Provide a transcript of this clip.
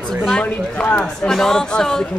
Of the moneyed class and not of us, the